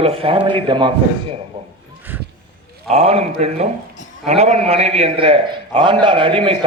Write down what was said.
Family democracy ரொம்ப முக்கியம். ஆணும் பெண்ணும் கணவன் மனைவி என்ற ஆண்டார் அடிமை.